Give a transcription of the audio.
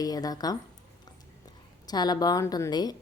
అయ్యేదాకా. చాలా బాగుంటుంది.